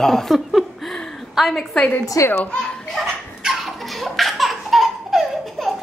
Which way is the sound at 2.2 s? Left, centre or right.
Left.